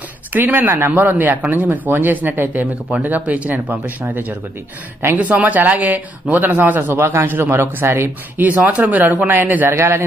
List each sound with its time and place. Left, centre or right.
0.3 s speech: right
6.9 s speech: right
7.2 s speech: right
8.4 s speech: right